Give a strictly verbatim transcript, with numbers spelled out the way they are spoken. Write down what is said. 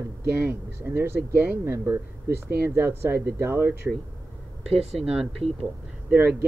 Gangs, and there's a gang member who stands outside the Dollar Tree pissing on people. There are